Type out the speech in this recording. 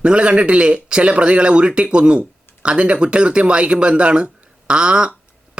നിങ്ങൾ കണ്ടിട്ടില്ലേ, ചില പ്രതികളെ ഉരുട്ടിക്കൊന്നു. അതിന്റെ കുറ്റകൃത്യം വായിക്കുമ്പോൾ എന്താണ്? ആ